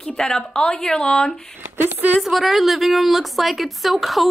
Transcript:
Keep that up all year long. This is what our living room looks like. It's so cozy.